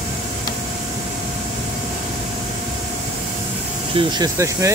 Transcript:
Czy już jesteśmy?